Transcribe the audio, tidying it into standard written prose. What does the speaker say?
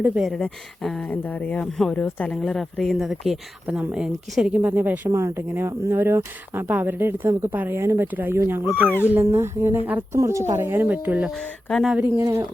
പേരുടെ എന്താ പറയുക, ഓരോ സ്ഥലങ്ങൾ റെഫർ ചെയ്യുന്നതൊക്കെ. അപ്പോൾ എനിക്ക് ശരിക്കും പറഞ്ഞാൽ വിഷമമാണ് കേട്ടോ ഇങ്ങനെ ഓരോ. അപ്പോൾ അവരുടെ അടുത്ത് നമുക്ക് പറയാനും പറ്റില്ല, അയ്യോ ഞങ്ങൾ പോവില്ലെന്ന് ഇങ്ങനെ അർത്ഥം മുറിച്ച് പറയാനും പറ്റില്ലല്ലോ. കാരണം അവരിങ്ങനെ.